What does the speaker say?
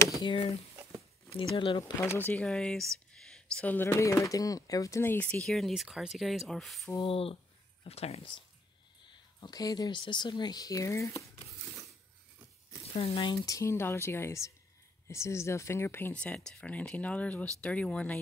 Here, these are little puzzles, you guys. So literally everything that you see here in these cards, you guys, are full of clearance. Okay, there's this one right here for $19, you guys. This is the finger paint set for $19. Was $31.